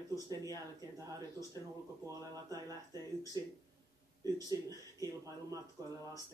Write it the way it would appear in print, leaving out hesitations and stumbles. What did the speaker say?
Harjoitusten jälkeen tai harjoitusten ulkopuolella tai lähtee yksin kilpailumatkoille lasten.